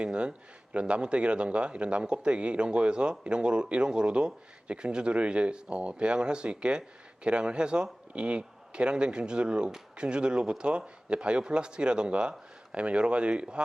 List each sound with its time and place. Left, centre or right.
0.0 s speech: right